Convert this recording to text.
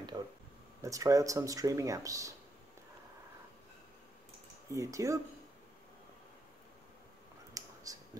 Out. Let's try out some streaming apps. YouTube.